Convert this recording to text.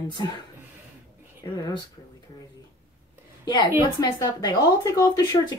That was really crazy. Yeah, what's messed up? They all take off their shirts.